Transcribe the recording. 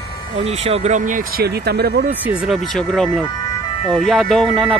Oni się ogromnie chcieli tam rewolucję zrobić ogromną. O, jadą na